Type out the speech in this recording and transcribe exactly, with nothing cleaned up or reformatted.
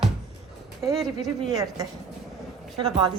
Her biri bir yerde. Şöyle valiz.